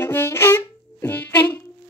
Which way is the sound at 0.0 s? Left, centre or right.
Left.